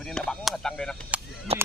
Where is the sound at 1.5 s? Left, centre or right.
Right.